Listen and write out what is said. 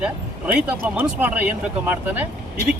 ರೈತೊಬ್ಬ ಮನಸ್ಸು ಮಾಡ್ರೆ ಏನ್ ಬೇಕೋ ಮಾಡ್ತಾನೆ. ಇದಕ್ಕೆ.